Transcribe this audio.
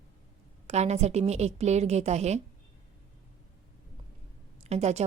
काढण्यासाठी मी एक प्लेट घेत आहे आणि त्याच्यावर.